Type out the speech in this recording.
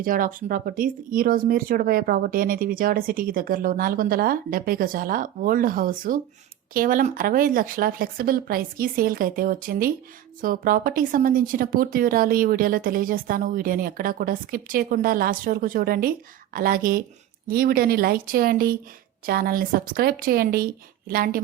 Vijayawada auction properties. ఈ రోజు మీరు చూడబోయే ప్రాపర్టీ అనేది విజయవాడ సిటీకి దగ్గరలో 470 గజాల ఓల్డ్ హౌస్ కేవలం 65 లక్షల ఫ్లెక్సిబుల్ ప్రైస్కి సేల్కి అయితే వచ్చింది. సో ప్రాపర్టీకి సంబంధించిన పూర్తి వివరాలు ఈ వీడియోలో తెలియజేస్తాను. వీడియోని ఎక్కడా కూడా స్కిప్ చేయకుండా లాస్ట్ వరకు చూడండి. అలాగే ఈ వీడియోని లైక్ చేయండి, ఛానల్ని సబ్స్క్రైబ్ చేయండి. ఇలాంటి